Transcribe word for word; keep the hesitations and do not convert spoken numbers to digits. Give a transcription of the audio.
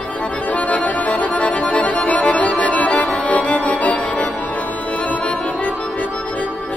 (no speech)